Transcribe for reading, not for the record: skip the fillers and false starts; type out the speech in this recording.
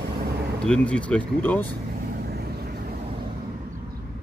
Drinnen sieht es recht gut aus.